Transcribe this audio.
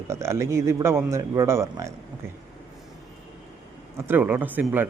അല്ലെങ്കിൽ ഇത് ഇവിടെ വന്ന് ഇവിടെ വരണമായിരുന്നു. ഓക്കെ, അത്രേ ഉള്ളൂ കേട്ടോ, സിമ്പിളായിട്ട്.